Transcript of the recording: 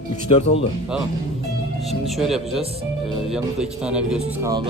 3-4 oldu. Tamam. Şimdi şöyle yapacağız. Yanımızda iki tane biliyorsunuz kanalda.